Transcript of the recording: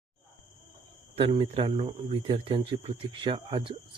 तर मित्रांनो, विद्यार्थ्यांची प्रतीक्षा आज.